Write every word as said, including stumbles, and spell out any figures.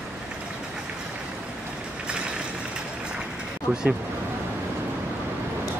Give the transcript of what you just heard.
조심.